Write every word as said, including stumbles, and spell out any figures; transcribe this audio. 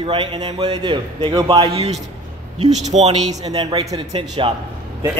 Right? And then what do they do? They go buy used, used twenties and then right to the tint shop. The